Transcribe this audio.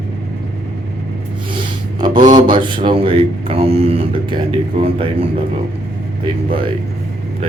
അപ്പോൾ ഭക്ഷണം കഴിക്കണം എന്നുണ്ട്. ക്യാൻറ്റീൻ പോകാൻ ടൈമുണ്ടല്ലോ. Bye bye.